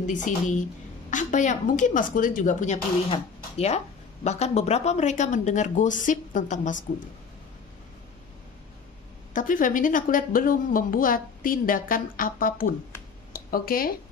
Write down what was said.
Di sini apa yang mungkin maskulin juga punya pilihan, ya. Bahkan beberapa mereka mendengar gosip tentang maskulin. Tapi feminin aku lihat belum membuat tindakan apapun. Oke?